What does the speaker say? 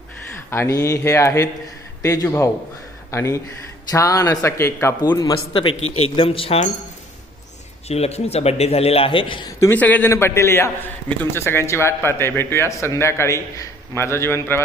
आणि हे आहेत तेजू भाऊ. आणि छान असा केक कापून मस्तपैकी एकदम छान शिवलक्ष्मीचा बड्डे झालेला आहे. तुम्ही सगळेजण बड्डेला या, मी तुमच्या सगळ्यांची वाट पाहते. भेटूया संध्याकाळी. माझा जीवन प्रवास.